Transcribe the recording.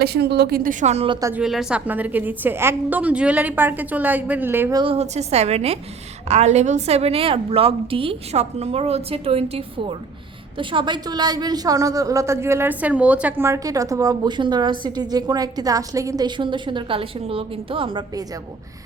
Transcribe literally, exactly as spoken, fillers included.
কালেকশনগুলো কিন্তু স্বর্ণলতা জুয়েলার্স আপনাদেরকে দিচ্ছে। একদম জুয়েলারি পার্কে চলে আসবেন, লেভেল হচ্ছে সেভেনে, আর লেভেল সেভেনে block D, shop number হচ্ছে টোয়েন্টি ফোর। তো সবাই চলে আসবেন স্বর্ণলতা জুয়েলার্সের মৌচাক মার্কেট অথবা বসুন্ধরা সিটি, যে কোনো একটিতে আসলে কিন্তু এই সুন্দর সুন্দর কালেকশনগুলো কিন্তু আমরা পেয়ে যাব।